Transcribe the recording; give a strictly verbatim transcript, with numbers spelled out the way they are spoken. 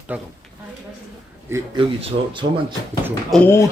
따가. 예, 여기 저 저만 찍고 좀. 오.